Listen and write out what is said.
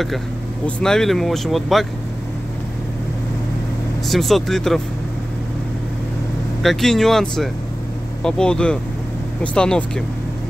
Установили мы, в общем, вот бак 700 литров. Какие нюансы по поводу установки?